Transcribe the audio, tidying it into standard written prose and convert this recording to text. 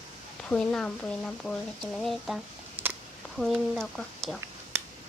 보이나 안 보이나 모르겠지만 일단 보인다고 할게요.